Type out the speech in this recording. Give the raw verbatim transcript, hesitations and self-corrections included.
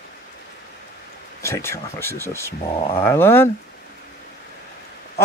Saint Thomas is a small island.